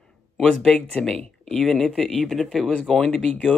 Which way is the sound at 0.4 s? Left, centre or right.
Centre.